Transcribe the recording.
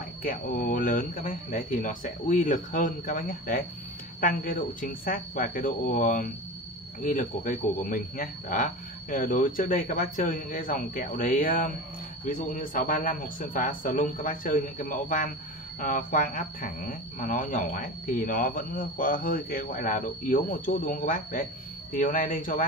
Kẹo lớn các bác đấy thì nó sẽ uy lực hơn các bác nhé. Đấy, tăng cái độ chính xác và cái độ uy lực của cây củi của mình nhé. Đó, đối trước đây các bác chơi những cái dòng kẹo đấy, ví dụ như 635 hoặc Xuyên Phá Sờ Lung, các bác chơi những cái mẫu van khoang áp thẳng ấy, mà nó nhỏ ấy, thì nó vẫn có hơi cái gọi là độ yếu một chút đúng không các bác? Đấy, thì hôm nay lên cho bác.